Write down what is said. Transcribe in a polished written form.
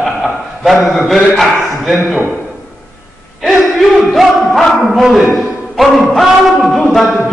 That is very accidental. If you don't have knowledge on how to do that.